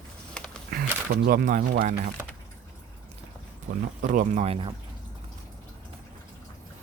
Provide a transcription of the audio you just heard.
ผลรวมน้อยเมื่อวานนะครับ ผลรวมน้อยนะครับ